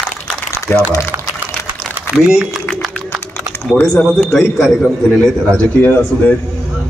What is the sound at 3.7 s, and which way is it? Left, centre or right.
Speech, centre.